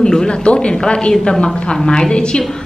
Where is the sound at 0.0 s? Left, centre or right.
Left.